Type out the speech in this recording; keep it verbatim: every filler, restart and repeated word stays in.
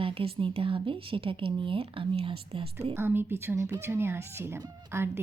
Luggage নিতে হবে, সেটাকে নিয়ে আমি আস্তে আস্তে আমি পিছনে পিছনে আসছিলাম আর।